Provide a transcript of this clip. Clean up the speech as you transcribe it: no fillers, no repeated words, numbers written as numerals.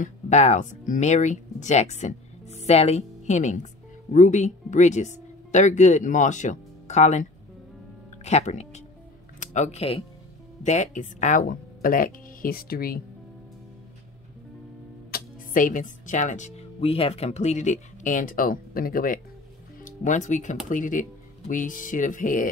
Biles, Mary Jackson, Sally Hemings, Ruby Bridges, Thurgood Marshall, Colin Kaepernick. Okay, that is our Black History Savings Challenge. We have completed it. And oh, let me go back. Once we completed it, we should have had